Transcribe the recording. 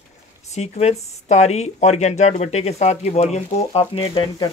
Sequence तारी और गेंजा दुपट्टे के साथ ये वॉल्यूम को आपने अटेंड कर।